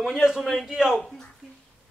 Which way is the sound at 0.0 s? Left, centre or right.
Centre.